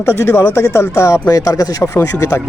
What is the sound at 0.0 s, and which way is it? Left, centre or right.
Speech, left.